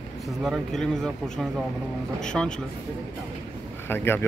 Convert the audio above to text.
Sizlar ham kelingizlar, qo'shilingizlar, obuna bo'lingizlar. Ishonchli. Ha, gap.